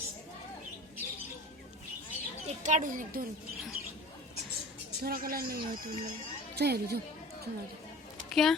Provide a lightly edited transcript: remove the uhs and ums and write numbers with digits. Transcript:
એક કાળું ને એક ધોરું. ધોળા કલર નહીં હોય તો જોઈ જો. ક્યાં?